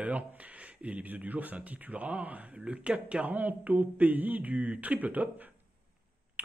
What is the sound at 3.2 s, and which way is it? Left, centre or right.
Speech, right.